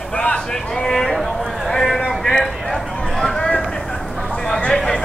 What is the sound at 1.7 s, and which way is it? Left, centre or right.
Speech, centre.